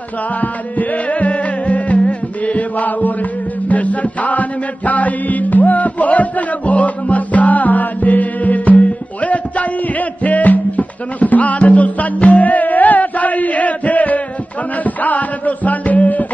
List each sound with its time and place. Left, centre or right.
0.4 s music: left
3.6 s chant: left
14.8 s music: left